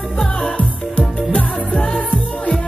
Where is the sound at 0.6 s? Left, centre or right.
Left.